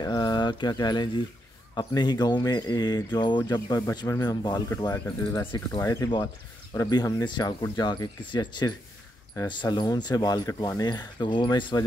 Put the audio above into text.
क्या कह लें जी, अपने ही गांव में जो जब बचपन में हम बाल कटवाया करते थे वैसे कटवाए थे बाल, और अभी हमने सियालकोट जाके किसी अच्छे सैलून से बाल कटवाने हैं। तो वो मैं इस वजह।